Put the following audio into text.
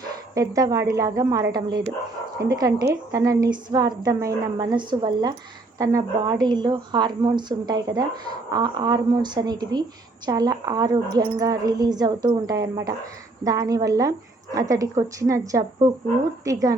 పెద్దవాడిలాగా మారటం లేదు. ఎందుకంటే తన నిస్వార్థమైన మనస్సు వల్ల తన బాడీలో హార్మోన్స్ ఉంటాయి కదా, ఆ హార్మోన్స్ అనేటివి చాలా ఆరోగ్యంగా రిలీజ్ అవుతూ ఉంటాయన్నమాట. దానివల్ల అతడికి వచ్చిన జబ్బు పూర్తిగా.